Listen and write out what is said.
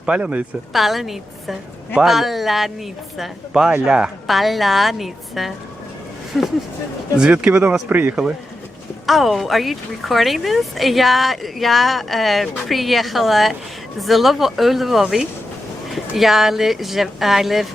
Паляниця. Паляниця. Паляниця. Паля. Паляниця. Звідки ви до нас приїхали? Oh, are you recording this? Я приїхала з Львові. I live.